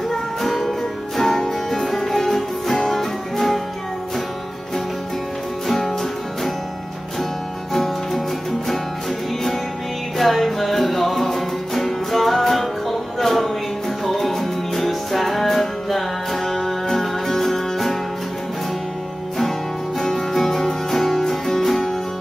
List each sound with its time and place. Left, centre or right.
0.1 s music: centre
5.7 s music: centre
7.7 s music: centre
10.1 s music: centre
20.1 s music: centre